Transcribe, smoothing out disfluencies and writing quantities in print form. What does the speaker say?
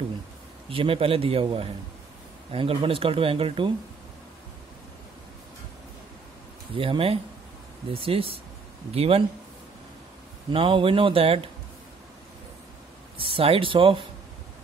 2, ये हमें पहले दिया हुआ है। Angle 1 equal to angle 2, ये हमें this is given. Now we know that sides of